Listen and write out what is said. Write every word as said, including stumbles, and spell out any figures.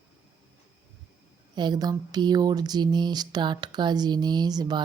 একদম পিওর জিনিস, টাটকা জিনিস। বা।